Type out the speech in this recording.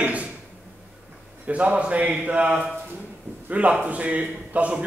Ja samas neid üllatusi tasub.